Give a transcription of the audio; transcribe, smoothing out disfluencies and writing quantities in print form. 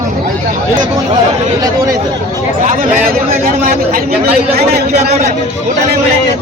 हिला दोन आहेत.